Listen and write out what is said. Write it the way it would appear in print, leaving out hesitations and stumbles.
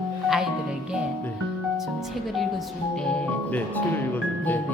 아이들에게 네. 좀 책을 읽어줄 때 네, 책을 읽어줄 때. 네네.